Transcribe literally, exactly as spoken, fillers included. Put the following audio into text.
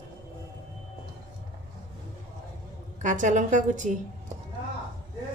কাঁচা লঙ্কা কুচি।